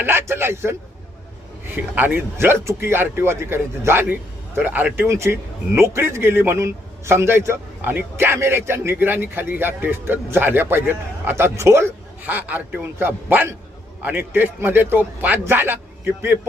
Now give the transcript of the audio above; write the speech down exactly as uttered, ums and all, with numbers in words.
त्यालाच लायसन. आणि जर चुकी R T O अधिकाऱ्यांची झाली तर आर टी ओची नोकरीच गेली म्हणून समजायचं आणि कॅमेऱ्याच्या निगराणीखाली ह्या टेस्ट झाल्या पाहिजेत. आता झोल हा आर टी ओचा बंद आणि टेस्टमध्ये तो पास झाला की पेपर.